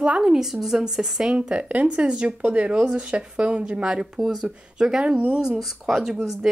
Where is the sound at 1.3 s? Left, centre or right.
Right.